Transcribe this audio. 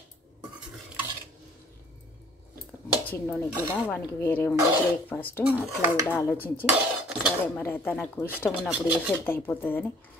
చిన్నోనికి కూడా వానికి వేరే ఉంది బ్రేక్ఫాస్ట్, అట్లా కూడా ఆలోచించి సరే మరి తనకు ఇష్టం ఉన్నప్పుడు చేసేది అయిపోతుందని.